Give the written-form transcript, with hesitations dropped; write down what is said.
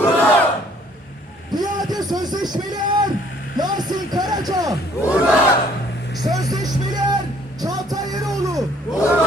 Piyade Sözleşmeli Er Yasin Karaca. Burada. Sözleşmeli Er Çağatay Eroğlu. Burada.